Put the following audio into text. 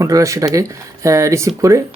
Controller সেটাকে receive করে।